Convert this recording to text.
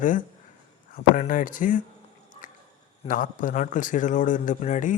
அப்புறம் என்ன ஆயிடுச்சு? 40 நாட்கள் சீடர்களோடு இருந்த பின்னாடி.